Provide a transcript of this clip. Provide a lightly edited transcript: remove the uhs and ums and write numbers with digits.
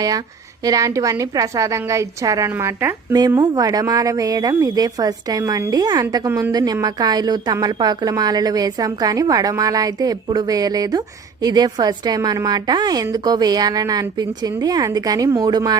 ఇలాంటివన్నీ ప్రసాదంగా ఇచ్చారనమాట. మేము వడమాల వేయడం ఇదే ఫస్ట్ టైం అండి. అంతకుముందు నిమ్మకాయలు, తమలపాకుల మాలలు వేసాం, కానీ వడమాల అయితే ఎప్పుడు వేయలేదు. ఇదే ఫస్ట్ టైం అనమాట. ఎందుకో వేయాలని అనిపించింది, అందుకని 3 మాలలు.